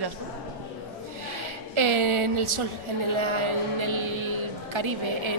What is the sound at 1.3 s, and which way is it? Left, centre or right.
A woman's voice, right.